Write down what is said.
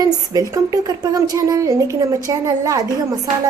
Friends, welcome to Karpagam channel. இன்றைக்கி நம்ம சேனலில் அதிக மசாலா